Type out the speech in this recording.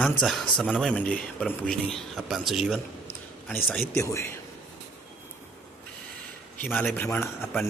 समन्वय म्हणजे परमपूजनीय अप्पांचं जीवन आणि साहित्य होय. हिमालय भ्रमण अप्पांनी.